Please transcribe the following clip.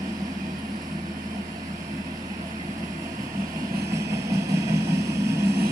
(no speech)